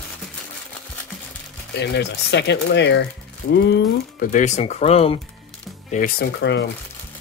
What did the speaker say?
And there's a second layer. Ooh, but there's some chrome. There's some chrome.